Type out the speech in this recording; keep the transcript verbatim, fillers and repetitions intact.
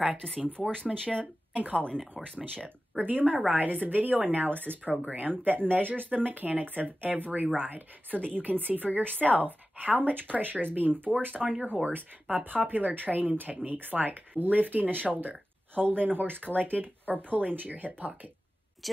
Practicing forcemanship and calling it horsemanship. Review My Ride is a video analysis program that measures the mechanics of every ride so that you can see for yourself how much pressure is being forced on your horse by popular training techniques like lifting a shoulder, holding a horse collected, or pulling to your hip pocket.